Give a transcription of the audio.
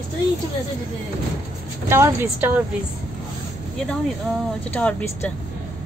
Tower bridge, tower bridge. ইয়ে দাও নি, হচ্ছে টাওয়ার ব্রিজটা।